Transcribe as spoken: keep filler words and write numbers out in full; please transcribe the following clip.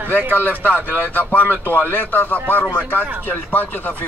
Δέκα λεπτά, δηλαδή θα πάμε τουαλέτα, θα πάρουμε κάτι και λοιπά και θα φύγουμε.